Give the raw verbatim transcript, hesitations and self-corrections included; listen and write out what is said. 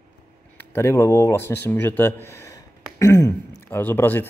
Tady vlevo vlastně si můžete zobrazit.